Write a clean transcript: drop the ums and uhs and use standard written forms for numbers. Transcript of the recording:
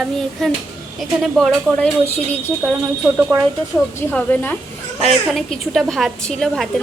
আমি এখানে বড় কড়াই বসিয়ে দিয়েছি, কারণ ওই ছোটো কড়াইতে সবজি হবে না। আর এখানে কিছুটা ভাত ছিল, ভাতের।